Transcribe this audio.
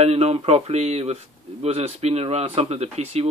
Turning on properly, it wasn't spinning around. Something the PC